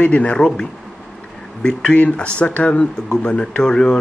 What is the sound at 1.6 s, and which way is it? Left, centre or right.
Speech, centre.